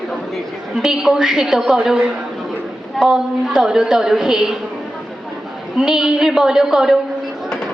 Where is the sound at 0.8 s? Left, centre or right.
Centre.